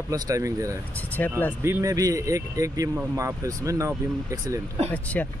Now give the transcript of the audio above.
Plus timing दे रहा है। अच्छा, 6 प्लस। बीम में भी एक बीम माफ है उसमें, 9 बीम एक्सीलेंट है। अच्छा।